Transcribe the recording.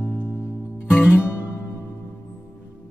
(no speech)